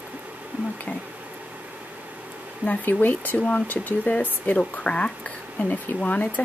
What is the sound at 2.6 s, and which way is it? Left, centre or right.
Speech, left.